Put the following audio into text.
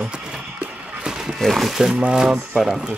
El sistema para ajustar.